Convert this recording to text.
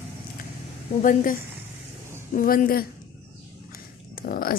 मुँह बंद कर, मुँह बंद कर। तो।